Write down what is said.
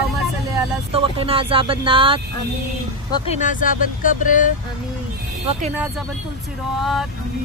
वक़िना अज़ाबन नार, वक़िना अज़ाबल कब्र, वक़िना अज़ाबल पुल सिरात।